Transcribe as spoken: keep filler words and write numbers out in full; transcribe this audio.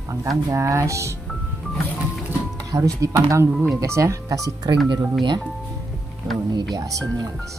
Panggang guys. Harus dipanggang dulu ya guys ya, kasih kering dia dulu ya. Tuh, ini dia hasilnya guys.